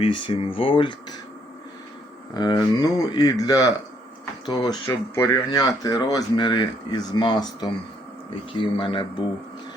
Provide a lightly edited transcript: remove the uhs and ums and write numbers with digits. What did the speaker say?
8 вольт. Ну і для того, щоб порівняти розміри із мастом, який у мене був.